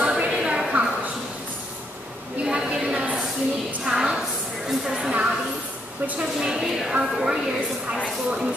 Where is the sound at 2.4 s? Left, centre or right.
Centre.